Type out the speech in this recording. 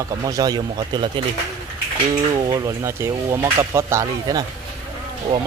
Có mua rau nhiều một cái từ là thế đi cứ ua rồi nó chỉ ua mất cái phó tả li thế này. Ua.